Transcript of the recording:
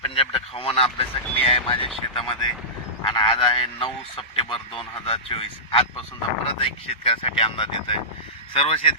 पंजाब हवामान अभ्यासक मी आहे माझ्या शेतामध्ये आणि आज आहे 9 सप्टेंबर 2024. आजपासून परत एक शेतकऱ्यासाठी अंदाज येत आहे. सर्व.